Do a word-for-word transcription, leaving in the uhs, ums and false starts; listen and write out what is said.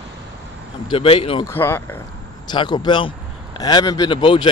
I'm debating on car, Taco Bell. I haven't been to Bojangles.